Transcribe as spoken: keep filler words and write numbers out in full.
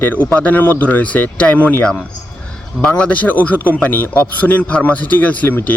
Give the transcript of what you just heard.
এর উপাদানের মধ্যে রয়েছে টাইমোনিয়াম। বাংলাদেশের ঔষধ কোম্পানি অপসনিন ফার্মাসিউটিক্যালস লিমিটেড।